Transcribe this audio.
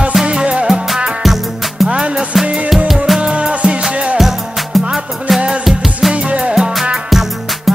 أنا صغير وراسي شاب مع طفلة زيد سمية.